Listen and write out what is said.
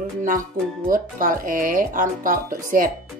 Noh kuh wơt kol e, on kŏ tŏ sĕt.